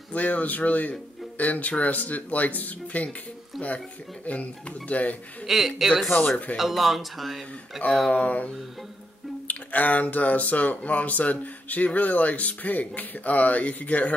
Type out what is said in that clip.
Leah was really interested, liked pink back in the day. It was color pink. A long time ago. And so Mom said she really likes pink. You could get her.